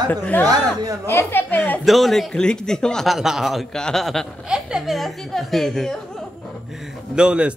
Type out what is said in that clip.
Pero cara, sí, no. Este pedacito. Doble clic, dijo, a la cara. Este pedacito medio. Doble.